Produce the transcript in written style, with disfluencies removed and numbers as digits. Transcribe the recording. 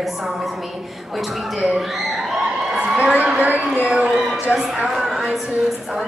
A song with me, which we did. It's very, very new, just out on iTunes. It's on.